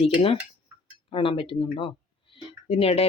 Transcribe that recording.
നിൽക്കുന്ന കാണാൻ പറ്റുന്നുണ്ടോ? ഇതിനിടയിൽ.